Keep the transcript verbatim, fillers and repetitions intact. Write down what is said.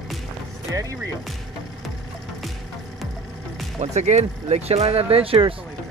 Steady reel. Once again, Lake Chelan Adventures.